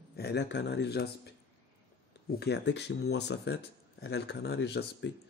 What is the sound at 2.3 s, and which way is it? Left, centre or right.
Speech, left.